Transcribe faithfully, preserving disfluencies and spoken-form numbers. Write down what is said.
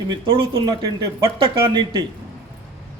మీరు తొడుగుతున్నటువంటి బట్ట కానింటి.